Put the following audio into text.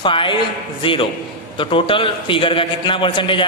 50। तो total figure का कितना परसेंटेज?